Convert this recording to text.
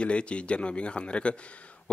Jëlee ci jano bi nga xam ne rek.